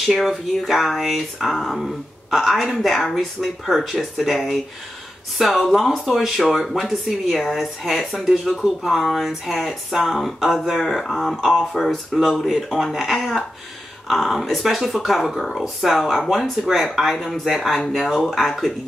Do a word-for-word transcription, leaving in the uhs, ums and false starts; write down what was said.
Share with you guys um, an item that I recently purchased today. So long story short, went to C V S, had some digital coupons, had some other um, offers loaded on the app, um, especially for CoverGirl. So I wanted to grab items that I know I could